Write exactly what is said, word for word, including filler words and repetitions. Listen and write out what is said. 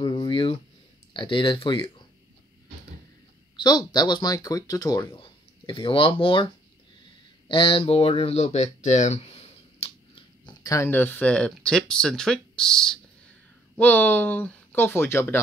Review, I did it for you. So that was my quick tutorial. If you want more and more a little bit um, kind of uh, tips and tricks, well, go for Jump in the